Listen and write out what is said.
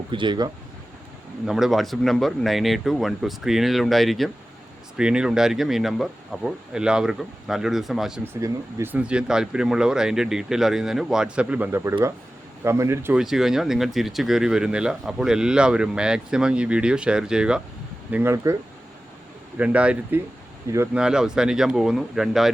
Book ചെയ്യുക. നമ്മുടെ WhatsApp number 98212 സ്ക്രീനിലുണ്ടായിരിക്കും ഈ നമ്പർ. അപ്പോൾ എല്ലാവർക്കും നല്ലൊരു ദിവസം ആശംസിക്കുന്നു. ബിസിനസ് ചെയ്യാൻ താല്പര്യമുള്ളവർ അതിന്റെ ഡീറ്റെയിൽ അറിയുന്നതിന് വാട്സാപ്പിൽ ബന്ധപ്പെടുക. കമൻറ്റിൽ ചോദിച്ചു കഴിഞ്ഞാൽ നിങ്ങൾ തിരിച്ചു കയറി വരുന്നില്ല. അപ്പോൾ എല്ലാവരും മാക്സിമം ഈ വീഡിയോ ഷെയർ ചെയ്യുക. നിങ്ങൾക്ക് 2024 അവസാനിക്കാൻ പോകുന്നു.